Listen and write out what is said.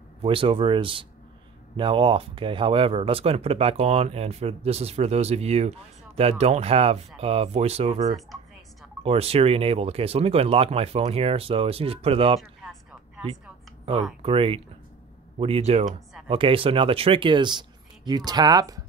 VoiceOver is now off, okay? However, let's go ahead and put it back on. And this is for those of you that don't have VoiceOver or Siri enabled. Okay, so let me go ahead and lock my phone here. So as soon as you put it up, oh, great. What do you do? Okay, so now the trick is you tap.